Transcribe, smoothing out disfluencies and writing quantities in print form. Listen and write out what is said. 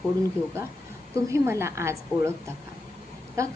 फोडून घेऊ का? तुम्ही मला आज ओळखता का? का?